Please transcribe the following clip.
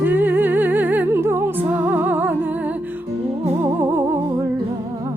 신동산에 올라.